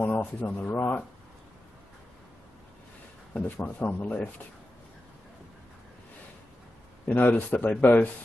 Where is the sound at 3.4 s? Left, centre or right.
Left.